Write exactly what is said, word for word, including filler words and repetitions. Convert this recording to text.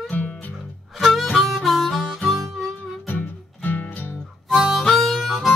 (no speech)